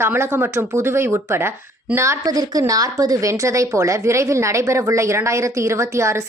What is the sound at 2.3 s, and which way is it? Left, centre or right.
A woman's voice, right.